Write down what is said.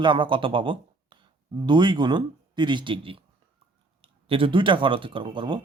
আমরা কত পাবো? 2 গুণন 30 ডিগ্রি, যেহেতু দুইটা ঘর অতিক্রম করব।